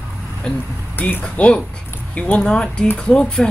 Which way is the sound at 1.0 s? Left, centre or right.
Left.